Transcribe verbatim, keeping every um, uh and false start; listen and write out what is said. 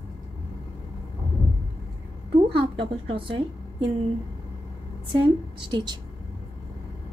Two half double crochet in same stitch.